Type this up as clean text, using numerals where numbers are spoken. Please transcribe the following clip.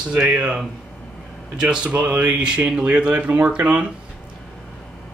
This is a adjustable LED chandelier that I've been working on.